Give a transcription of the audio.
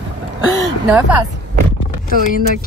Não é fácil. Tô indo aqui.